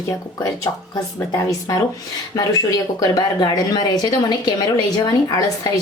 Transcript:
સૂર્ય cooker ચોક્કસ બતાવીશ મારું. મારું સૂર્ય કુકર બહાર ગાર્ડનમાં રહે છે, તો મને કેમેરો લઈ જવાની આળસ થાય.